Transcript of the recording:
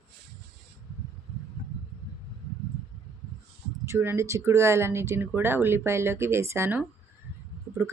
చూడండి, చిక్కుడుకాయలన్నిటిని కూడా ఉల్లిపాయల్లోకి వేసాను. ఇప్పుడు.